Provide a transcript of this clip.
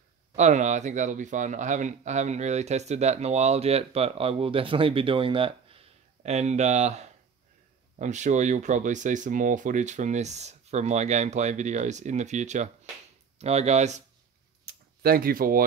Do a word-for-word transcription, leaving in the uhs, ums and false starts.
I don't know, I think that'll be fun. I haven't I haven't really tested that in the wild yet, but I will definitely be doing that. And uh, I'm sure you'll probably see some more footage from this, from my gameplay videos in the future. Alright guys, thank you for watching.